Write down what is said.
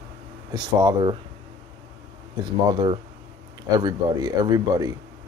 His father, his mother, everybody.